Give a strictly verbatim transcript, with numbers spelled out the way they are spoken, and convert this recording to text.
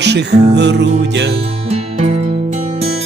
Ваших грудях.